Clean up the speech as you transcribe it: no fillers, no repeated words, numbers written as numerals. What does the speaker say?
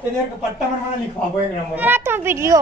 ये देर के पट्टा मन लिखवाबो एक नंबर। तो वीडियो।